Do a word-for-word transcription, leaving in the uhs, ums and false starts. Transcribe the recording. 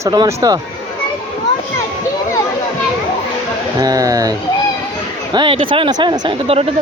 ছোট মানুষ তো। হ্যাঁ হ্যাঁ, এটা ছাড়ে না, ছাড়ে না, ছাড়ে, এটা ধরো, এটা ধরো।